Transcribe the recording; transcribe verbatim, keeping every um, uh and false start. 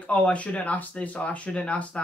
Oh, I shouldn't ask this or I shouldn't ask that.